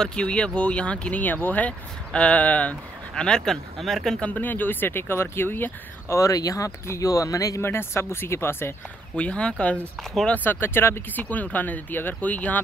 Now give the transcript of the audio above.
की हुई है वो यहाँ की नहीं है, वो है अमेरिकन कंपनी है जो इसे टेक ओवर की हुई है। और यहाँ की जो मैनेजमेंट है सब उसी के पास है। वो यहाँ का थोड़ा सा कचरा भी किसी को नहीं उठाने देती। अगर कोई यहाँ।